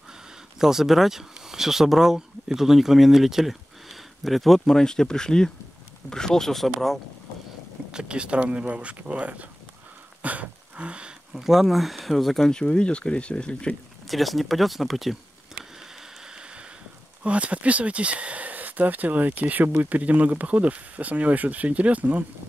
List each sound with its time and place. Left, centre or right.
0.6 s speech: centre
7.9 s speech: centre
10.2 s a sound: right
11.3 s speech: centre
12.4 s speech: centre
14.0 s speech: centre
15.8 s rain: centre
17.2 s speech: right